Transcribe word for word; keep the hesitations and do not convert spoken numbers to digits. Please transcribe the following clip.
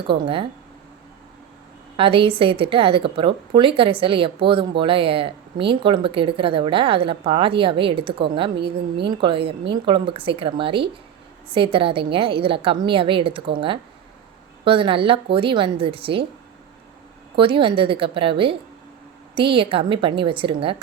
எடுத்துக்கோங்க. அதையும் சேர்த்துட்டு அதுக்கப்புறம் புளிக்கரைசல் எப்போதும் போல் மீன் குழம்புக்கு எடுக்கிறத விட அதில் பாதியாகவே எடுத்துக்கோங்க. மீது மீன் குழ மீன் குழம்புக்கு சேர்க்குற மாதிரி சேர்த்துறாதீங்க, இதில் கம்மியாகவே எடுத்துக்கோங்க. இப்போ அது நல்லா கொதி வந்துருச்சு. கொதி வந்ததுக்கு பிறகு தீயை கம்மி பண்ணி வச்சுருங்க.